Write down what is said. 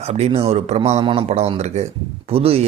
அப்படின்னு ஒரு பிரமாதமான படம் வந்திருக்கு. புது.